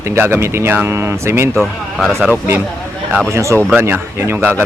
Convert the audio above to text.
Gagamitin niyang semento para sa roof beam. Tapos yung sobra niya, yun yung gagamitin.